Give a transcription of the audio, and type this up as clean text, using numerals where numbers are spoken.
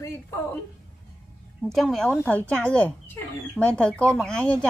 ផង អញ្ចឹងមីអូនត្រូវចៅឯង មិនត្រូវកូនបងឯងទេ?